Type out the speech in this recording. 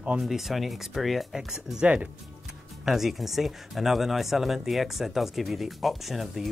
On the Sony Xperia XZ. As you can see, another nice element, the XZ does give you the option of the